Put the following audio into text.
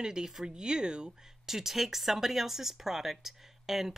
For you to take somebody else's product and